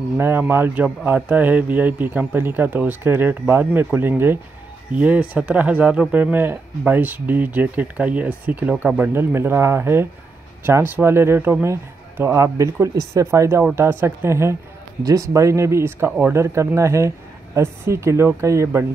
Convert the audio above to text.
नया माल जब आता है VIP company का तो उसके रेट बाद में खुलेंगे। ये 17,000 रुपये में 22D jacket का ये 80 किलो का बंडल मिल रहा है चांस वाले रेटों में, तो आप बिल्कुल इससे फ़ायदा उठा सकते हैं। जिस भाई ने भी इसका ऑर्डर करना है, 80 किलो का ये बंडल।